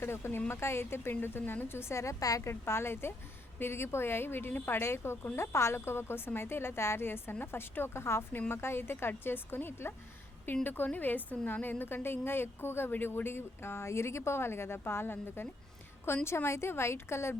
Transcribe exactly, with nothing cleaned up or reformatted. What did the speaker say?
ఇక్కడ ఒక నిమ్మకాయ అయితే పిండుతున్నాను. చూసారా, ప్యాకెట్ పాలు అయితే విరిగిపోయాయి. వీటిని పడేయకోకుండా పాలకోవ కోసం అయితే ఇలా తయారు చేస్తున్నా. ఫస్ట్ ఒక హాఫ్ నిమ్మకాయ అయితే కట్ చేసుకుని ఇట్లా పిండుకొని వేస్తున్నాను. ఎందుకంటే ఇంకా ఎక్కువగా విడి ఉడిగి ఇరిగిపోవాలి కదా పాలు, అందుకని కొంచెం అయితే వైట్ కలర్.